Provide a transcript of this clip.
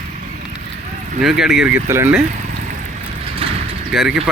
New category గిత్తలండి. గరికి.